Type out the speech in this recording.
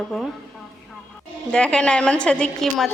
দেখেন আইমান সাদিক কি।